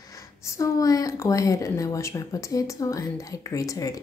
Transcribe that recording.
So I go ahead and I wash my potato and I grated it.